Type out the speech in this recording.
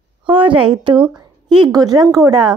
ఓ రైతు, ఈ గుర్రం కూడా